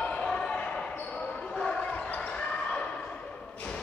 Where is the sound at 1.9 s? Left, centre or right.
Left.